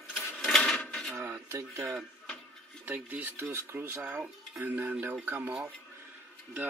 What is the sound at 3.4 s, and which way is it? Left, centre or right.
Dishes, right.